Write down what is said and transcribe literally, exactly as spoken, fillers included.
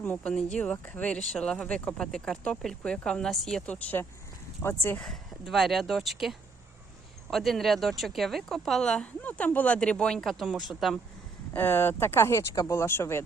У понеділок вирішила викопати картопельку, яка в нас є тут ще оцих два рядочки. Один рядочок я викопала, ну там була дрібонька, тому що там е, така гичка була, що видно.